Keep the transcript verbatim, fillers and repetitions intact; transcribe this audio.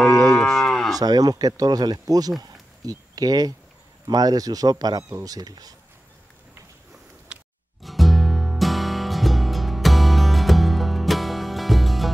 Hoy ellos sabemos qué toro se les puso y qué madre se usó para producirlos.